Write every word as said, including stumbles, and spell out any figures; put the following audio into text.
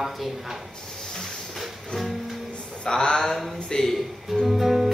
จริงครับ สามสี่